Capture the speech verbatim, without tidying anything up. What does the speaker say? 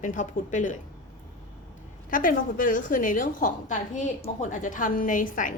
เป็นพระพุทธไปเลย ถ้าเป็นพระพุทธไปเลยก็คือในเรื่องของการที่บางคนอาจจะทำในสาย